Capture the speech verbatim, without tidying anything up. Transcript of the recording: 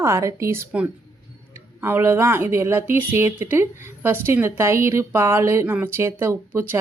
அரை டீஸ்பூன், அவ்வளோதான். இது எல்லாத்தையும் சேர்த்துட்டு ஃபஸ்ட்டு இந்த தயிர், பால், நம்ம சேர்த்த உப்பு, ச.